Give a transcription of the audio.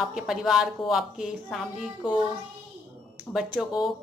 आपके परिवार को, आपके फैमिली को, बच्चों को।